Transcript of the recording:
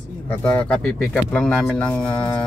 Kapipick up lang namin ng